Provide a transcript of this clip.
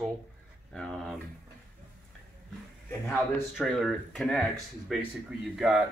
And how this trailer connects is basically you've got